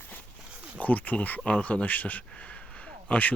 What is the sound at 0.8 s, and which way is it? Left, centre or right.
Speech, left.